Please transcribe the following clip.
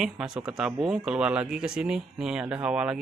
Masuk ke tabung, keluar lagi ke sini. Nih ada hawa lagi.